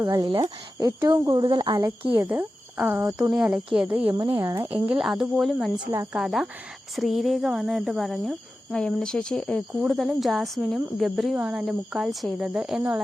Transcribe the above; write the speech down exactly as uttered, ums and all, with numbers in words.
കളിൽ ഏറ്റവും കൂടുതൽ അലക്കിയത്, തുണി അലക്കിയത് യമുനയാണ്. എങ്കിൽ അതുപോലും മനസ്സിലാക്കാതെ ശ്രീരേഖ വന്നിട്ട് പറഞ്ഞു, യമുന ചേച്ചി കൂടുതലും ജാസ്മിനും ഗബ്രിയുമാണ് എന്റെ മുക്കാൽ ചെയ്തത് എന്നുള്ള.